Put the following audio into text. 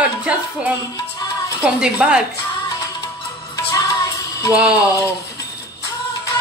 Just from the back. Wow.